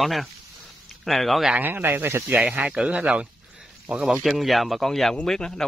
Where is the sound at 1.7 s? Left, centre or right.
Right.